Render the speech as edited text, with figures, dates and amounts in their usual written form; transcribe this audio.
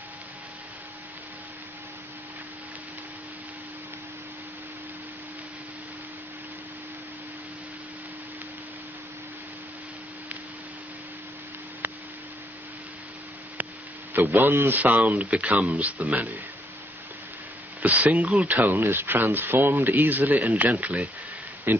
The one sound becomes the many. The single tone is transformed easily and gently into